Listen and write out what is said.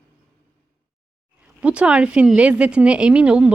Bu tarifin lezzetine emin olun.